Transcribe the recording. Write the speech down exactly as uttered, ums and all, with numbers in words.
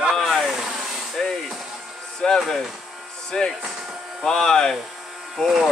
Nine, eight, seven, six, five, four.